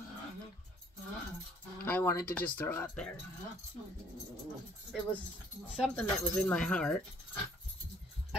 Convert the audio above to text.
I wanted to just throw out there. It was something that was in my heart.